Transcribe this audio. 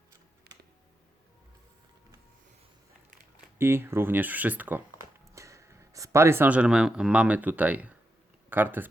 I również wszystko. Z Paris Saint-Germain mamy tutaj kartę z